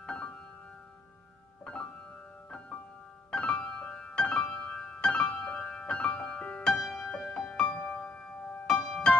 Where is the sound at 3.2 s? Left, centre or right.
Centre.